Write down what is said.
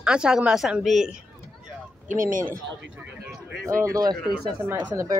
I'm talking about something big. Give me a minute. Oh Lord, please send somebody, send a bird.